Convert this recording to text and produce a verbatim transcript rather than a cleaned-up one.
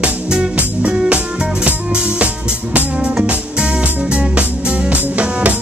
(no speech)